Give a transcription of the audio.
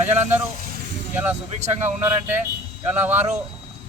ప్రజలందరూ ఇలా సుభిక్షంగా ఉన్నారంటే ఇలా వారు.